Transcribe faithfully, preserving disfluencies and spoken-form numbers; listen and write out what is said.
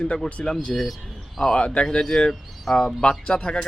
চিন্তা করছিলাম যে দেখা যায় যে বাচ্চা থাকা।